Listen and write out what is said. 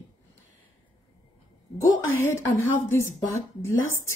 Go ahead and have this bag last.